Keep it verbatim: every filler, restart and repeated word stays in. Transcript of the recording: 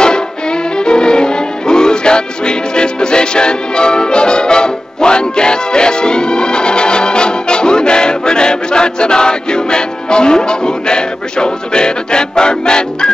Who's got the sweetest disposition? One guess, guess who? Who never, never starts an argument? Who never shows a bit of temperament?